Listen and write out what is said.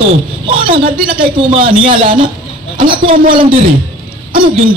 Mao na nga di na kay ko maningala na. Ang ako amo lang diri. Amo yung.